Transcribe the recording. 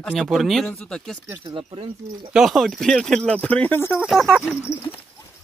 Ne-a pornit? Prânzul, dar ches pește la prânzul. Oh, pește la prânz.